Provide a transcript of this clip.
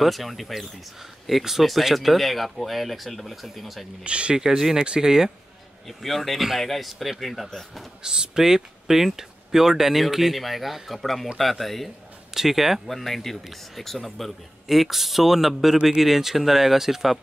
पर। 75 रुपीज़। 175 मिल जाएगा आपको, L XL XXL तीनों साइज मिलेगा। ठीक है जी, नेक्स्ट दिखाइए। ये प्योर डेनिम आएगा, स्प्रे प्रिंट आता है। Spray print pure denim की डेनिम आएगा, कपड़ा मोटा आता है ये। ठीक है। 190 रुपीज़, 190 रुपये। 190 रुपये की रेंज के अंदर आएगा सिर्फ।